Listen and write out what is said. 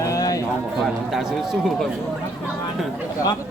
น้องบอกว่าหลวงตาสู้ๆ